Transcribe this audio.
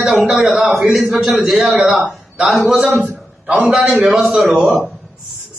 అయితే ఉంటది కదా, ఫీల్డ్ ఇన్స్పెక్షన్ చేయాలి కదా. దానికోసం టౌన్ ప్లానింగ్ వ్యవస్థలో.